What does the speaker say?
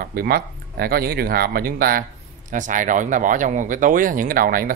Bị mất. Có những trường hợp mà chúng ta xài rồi chúng ta bỏ trong một cái túi, những cái đầu này chúng ta.